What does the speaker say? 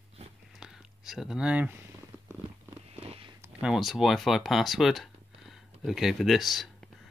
Set the name. Now wants the Wi-Fi password. Okay for this.